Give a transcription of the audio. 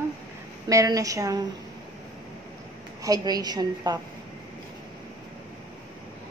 Meron na siyang hydration pack.